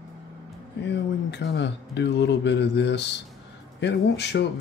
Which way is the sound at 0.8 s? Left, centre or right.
Left.